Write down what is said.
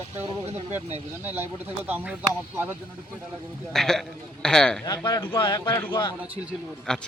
একটা গরুরও কিন্তু পেট নাই, বুঝেন না? লাইব্রেরি থাকলে তো আমার লাভের জন্য একটু পেট আলাদা গরু। হ্যাঁ। একবারে ঢুকা, একবারে ঢুকা। ছিলছিল গরু। আচ্ছা।